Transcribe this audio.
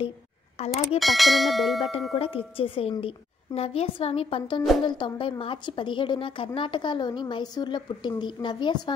అలాగే పక్కనున్న bell button కూడా క్లిక్ చేసేయండి. నవ్యస్వామి 1990 మార్చి 17న కర్ణాటకలోని మైసూర్లో పుట్టింది. నవ్యస్వామి.